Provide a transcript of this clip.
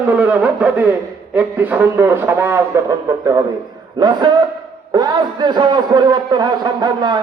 আন্দোলনের মধ্য দিয়ে একটি সুন্দর সমাজ গঠন করতে হবে। নচেত ওয়াজ দিয়ে সমাজ পরিবর্তন হওয়া সম্ভব নয়।